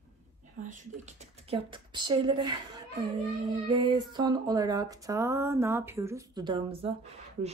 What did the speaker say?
Hemen şurada iki tık tık yaptık bir şeylere. Ve son olarak da ne yapıyoruz? Dudağımıza ruj.